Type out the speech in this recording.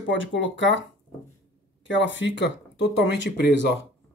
Pode colocar que ela fica totalmente presa, ó.